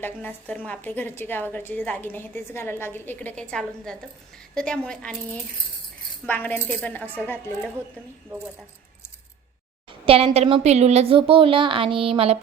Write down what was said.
लग्नास तर मग आपले घरचे गावाकडचे जे दागिने आहे तेच घालायला लागेल, इकडे काही चालून जातं तर त्यामुळे. आणि बांगड्यां ते पण असं घातलेलं होतं मी, बघू आता. त्यानंतर मग पिल्लूला झोपवलं आणि मला.